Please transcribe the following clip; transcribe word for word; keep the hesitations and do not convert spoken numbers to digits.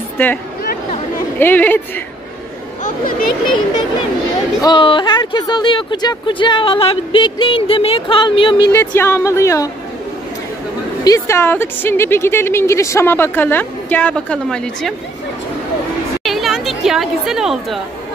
De. Dört tane. Evet. Abla bekleyin bekleyin diyor. Biz Oo, herkes alıyor kucak kucağa vallahi, bekleyin demeye kalmıyor, millet yağmalıyor. Biz de aldık. Şimdi bir gidelim English Home'a bakalım. Gel bakalım Ali'cim. Eğlendik ya, güzel oldu.